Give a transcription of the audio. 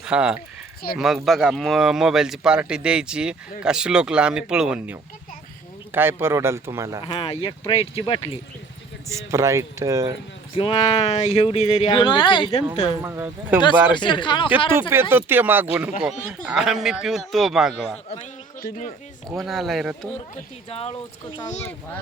हा, मग बघा, मोबाईलची पार्टी द्यायची का श्लोकला आम्ही पळवून नेऊ? काय परवडाल तुम्हाला? हा, एक स्प्राईटची बाटली. स्प्राईट. किंवा एवढी जरी आणली तरी जमत. बार ते तू पितो ते मागवू नको, आम्ही पिऊ तो मागवा. तुम्ही. कोण आलाय रे तो?